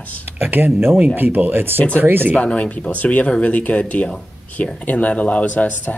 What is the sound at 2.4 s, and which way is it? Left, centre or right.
Speech, left.